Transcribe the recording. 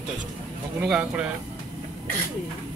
僕のがこれ。